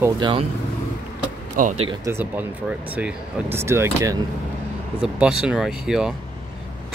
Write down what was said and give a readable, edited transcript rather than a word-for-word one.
Fall down. Oh, there you go. There's a button for it. See, I'll just do that again. There's a button right here.